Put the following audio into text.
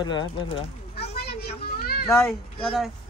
Bớt lửa, bớt lửa. Đây, ra đây.